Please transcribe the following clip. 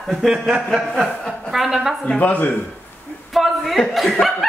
Brand ambassador. You buzzing? Buzzing.